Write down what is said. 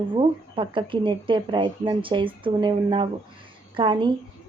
నువ్వు పక్కకి నెట్టే ప్రయత్నం చేస్తూనే ఉన్నావు. కానీ.